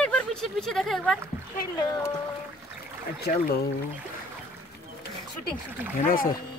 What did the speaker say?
एक बार पीछे पीछे देखो एक बार। हेलो। चलो। Shooting shooting. Hello sir.